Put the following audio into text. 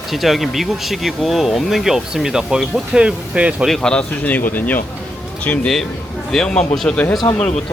진짜 여기 미국식이고 없는 게 없습니다. 거의 호텔 뷔페 저리 가라 수준이거든요. 지금 내역만 보셔도 해산물부터.